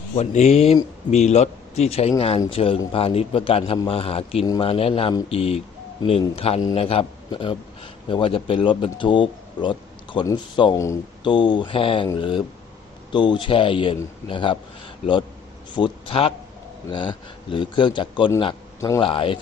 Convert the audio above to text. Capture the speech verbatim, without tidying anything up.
วันนี้มีรถที่ใช้งานเชิงพาณิชย์เพื่อการทำมาหากินมาแนะนำอีกหนึ่งคันนะครับ ไม่ว่าจะเป็นรถบรรทุก รถขนส่ง ตู้แห้งหรือ ตู้แช่เย็นนะครับ รถฟู้ดทรัคนะหรือเครื่องจักรกลหนักทั้งหลาย